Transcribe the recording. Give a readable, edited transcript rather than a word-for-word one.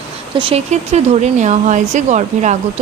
তো সেক্ষেত্রে ধরে নেওয়া হয় যে গর্ভের আগত।